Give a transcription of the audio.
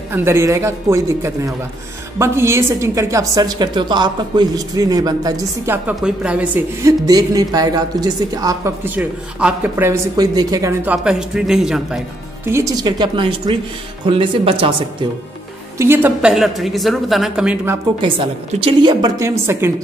अंदर ही रहेगा, कोई दिक्कत नहीं होगा। बाकी ये सेटिंग करके आप सर्च करते हो तो आपका कोई हिस्ट्री नहीं बनता है, जिससे कि आपका कोई प्राइवेसी देख नहीं पाएगा। तो जैसे कि आपका आपके प्राइवेसी कोई देखेगा नहीं तो आपका हिस्ट्री नहीं जान पाएगा। तो ये चीज़ करके अपना हिस्ट्री खोलने से बचा सकते हो। तो ये था पहला ट्रिक, जरूर बताना कमेंट में आपको कैसा लगा। तो चलिए अब बढ़ते हैं हम सेकंड।